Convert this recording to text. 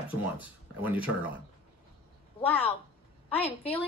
Once when you turn it on. Wow, I am feeling.